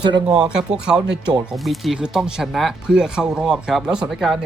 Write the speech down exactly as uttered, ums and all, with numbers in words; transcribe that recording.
เซลางอร์ครับพวกเขาในโจทย์ของ บี จี คือต้องชนะเพื่อเข้ารอบครับแล้วสถานการณ์